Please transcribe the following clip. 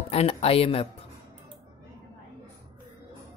And IMF.